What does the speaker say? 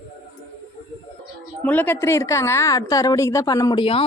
முள்ளு கத்திரி இருக்காங்க, அடுத்த அறுவடைக்கு தான் பண்ண முடியும்.